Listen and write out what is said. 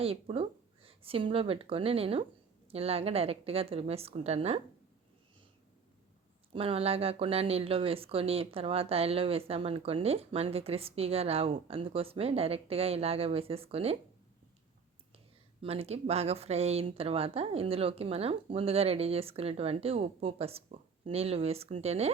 ఇప్పుడు సిమ్లో పెట్టుకొని నేను ఇలాగ డైరెక్ట్గా తురిమేసుకుంటున్నా. మనం అలా కాకుండా నీళ్ళలో వేసుకొని తర్వాత ఆయిల్లో వేసామనుకోండి మనకి క్రిస్పీగా రావు. అందుకోసమే డైరెక్ట్గా ఇలాగ వేసేసుకొని మనకి బాగా ఫ్రై అయిన తర్వాత ఇందులోకి మనం ముందుగా రెడీ చేసుకునేటువంటి ఉప్పు, పసుపు, నీళ్ళు వేసుకుంటేనే.